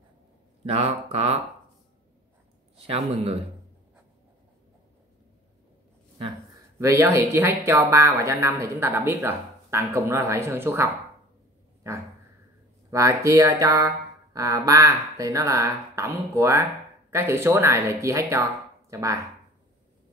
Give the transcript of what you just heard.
Đó có 60 người. Vì dấu hiệu chia hết cho 3 và cho 5 thì chúng ta đã biết rồi, tận cùng nó phải số 0. Và chia cho 3 thì nó là tổng của các chữ số này là chia hết cho 3.